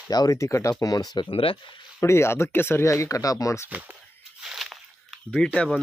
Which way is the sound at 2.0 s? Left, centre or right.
Left.